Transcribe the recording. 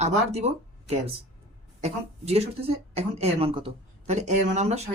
আবার দিব ক্যালস। এখন জিজ্ঞেস করতেছে এখন এ এর মান কত, তাহলে এ এর মান আমরা